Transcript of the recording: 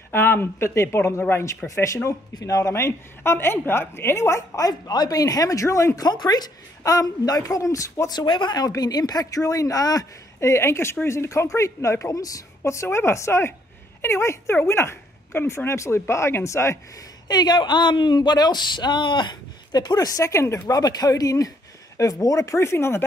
But they're bottom of the range professional, if you know what I mean. Anyway, I've been hammer drilling concrete, no problems whatsoever. I've been impact drilling anchor screws into concrete, no problems whatsoever. So anyway, they're a winner. Got them for an absolute bargain. So there you go. What else? They put a second rubber coat in of waterproofing on the back.